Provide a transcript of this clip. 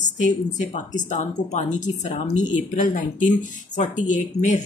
थे, उनसे पाकिस्तान को पानी की फराहमी अप्रैल 1948 में।